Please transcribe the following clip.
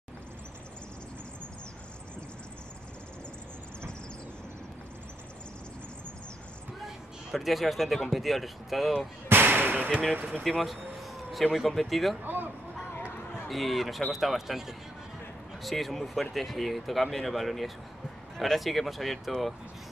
El partido ha sido bastante competido, el resultado en los 10 minutos últimos ha sido muy competido y nos ha costado bastante. Sí, son muy fuertes y tocan bien el balón y eso. Ahora sí que hemos abierto.